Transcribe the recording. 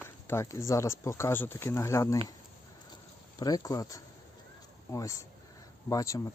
Так, і зараз покажу такий наглядний приклад. Ось, бачимо.